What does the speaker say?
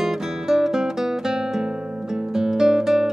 (no speech)